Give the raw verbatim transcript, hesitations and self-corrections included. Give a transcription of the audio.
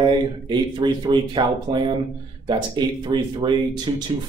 eight three three CalPlan. That's eight three three, two two